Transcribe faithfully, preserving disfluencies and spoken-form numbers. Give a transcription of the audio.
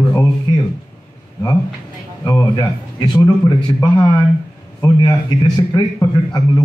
Were all killed. No? Oh, da. Gisunog pa simbahan, o niya gidesecrate pa gyud ang.